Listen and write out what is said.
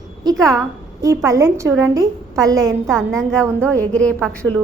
ఇక ఈ పల్లెని చూడండి, పల్లె ఎంత అందంగా ఉందో. ఎగిరే పక్షులు.